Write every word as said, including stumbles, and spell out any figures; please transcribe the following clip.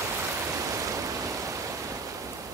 (no speech)